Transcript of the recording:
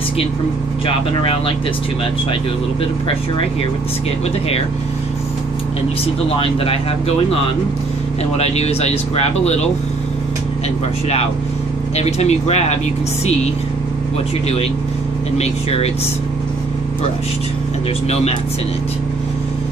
Skin from jobbing around like this too much, so I do a little bit of pressure right here with the skin, with the hair, and you see the line that I have going on. And what I do is I just grab a little and brush it out. Every time you grab, you can see what you're doing and make sure it's brushed and there's no mats in it.